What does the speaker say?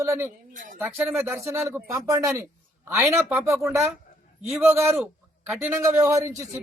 తక్షణమే దర్శనాలకు పంపండి అని. అయినా పంపకుండా ఈవో గారు కఠినంగా వ్యవహరించి.